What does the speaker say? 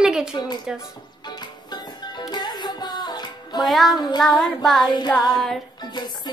Ele geçirmeyeceğiz. Bayanlar, baylar.